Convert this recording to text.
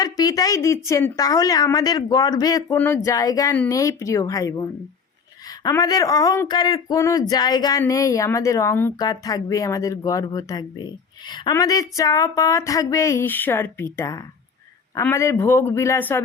পিতাই দিচ্ছেন। তাহলে আমাদের গর্ভে কোনো জায়গা নেই প্রিয় ভাই বোন, আমাদের অহংকারের কোনো জায়গা নেই। আমাদের অহংকার থাকবে, আমাদের গর্ব থাকবে, আমাদের চাওয়া পাওয়া থাকবে ঈশ্বর পিতা, আমাদের ভোগ বিলাস হবে।